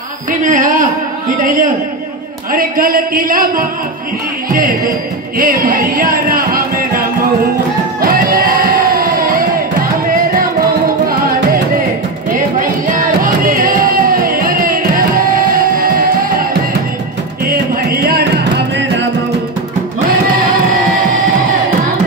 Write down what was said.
आखिरी में है विदाई। अरे गलती ला माफी दे दे ए भैया राम राम, राम राम ले ले ए भैया राम, अरे ए भैया राम राम।